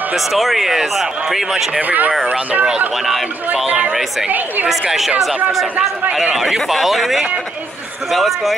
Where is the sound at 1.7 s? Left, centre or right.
Right.